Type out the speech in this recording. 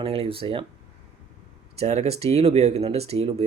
വേണമെങ്കിലും യൂസ് ചെയ്യാം. ചിലരൊക്കെ സ്റ്റീൽ ഉപയോഗിക്കുന്നുണ്ട്. സ്റ്റീൽ.